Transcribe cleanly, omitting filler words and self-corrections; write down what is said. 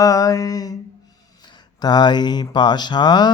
তাই পাষাণ।